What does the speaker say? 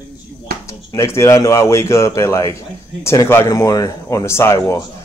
Next thing I know, I wake up at like 10 o'clock in the morning on the sidewalk.